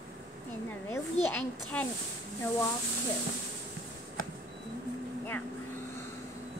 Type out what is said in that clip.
In the movie and Ken the Wall too. Now.